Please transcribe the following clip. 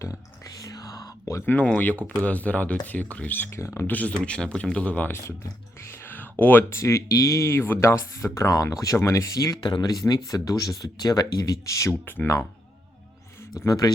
От, ну, я купила заради цієї кришки. Дуже зручно, я потім доливаю сюди. От, і вода з крану. Хоча в мене фільтр, але різниця дуже суттєва і відчутна. От ми